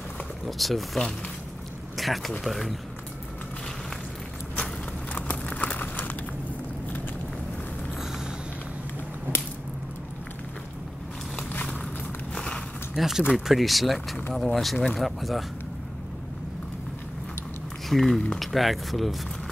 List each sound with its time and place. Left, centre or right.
0.5 s speech: centre
5.1 s crumpling: left
12.4 s a sound: centre
12.9 s speech: centre
17.8 s speech: centre